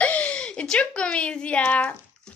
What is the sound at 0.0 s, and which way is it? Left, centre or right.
A woman's voice, centre.